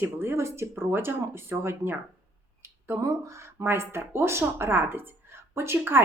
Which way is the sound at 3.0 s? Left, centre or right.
Right.